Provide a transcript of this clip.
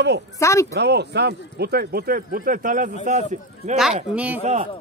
Сами. Браво, сам. Бутай, бутай, бутай, Таля, застава си. Не, не. Застава.